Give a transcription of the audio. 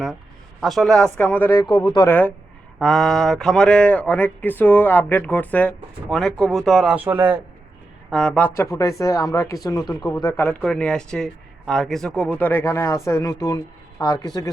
আসলে আজকে আমাদের এই কবুতরে খামারে অনেক কিছু আপডেট ঘটছে। অনেক কবুতর আসলে বাচ্চা ফুটাইছে। আমরা কিছু নতুন কবুতর কালেক্ট করে নিয়ে আসছি, আর কিছু কবুতর এখানে আছে নতুন, আর কিছু কিছু।